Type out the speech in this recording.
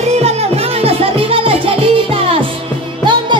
Arriba las manos, arriba las chelitas. ¿Dónde